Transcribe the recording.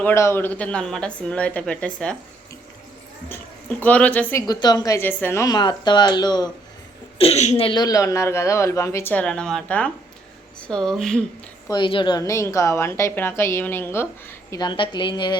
కూడా ఉడుకుతుంది అనమాట. సిమ్లో అయితే పెట్టేసా. కూర వచ్చేసి గుత్తి వంకాయ చేశాను. మా అత్త వాళ్ళు నెల్లూరులో ఉన్నారు కదా, వాళ్ళు పంపించారనమాట. సో పొయ్యి చూడండి. ఇంకా వంట అయిపోయినాక ఈవినింగ్ ఇదంతా క్లీన్.